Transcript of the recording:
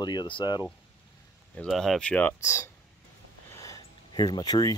Of the saddle as I have shots. Here's my tree.